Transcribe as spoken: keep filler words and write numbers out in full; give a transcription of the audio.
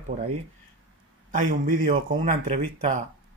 Por ahí hay un vídeo con una entrevista.